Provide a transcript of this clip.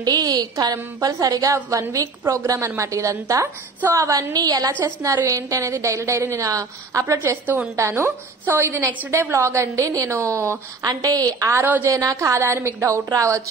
కంపల్సరీగా 1 week programme అనమాట ఇదంతా. సో అవన్నీ ఎలా చేస్తున్నారు ఏంటి అనేది డైలీ డైలీ నేను అప్లోడ్ చేస్తూ ఉంటాను. సో ఇది next day vlog అండి. నేను అంటే ఆ రోజైనా కాదా అని మీకు డౌట్ రావచ్చు.